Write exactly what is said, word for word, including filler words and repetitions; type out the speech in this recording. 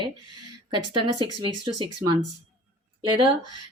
ఖచ్చితంగా six weeks to six months లేదా.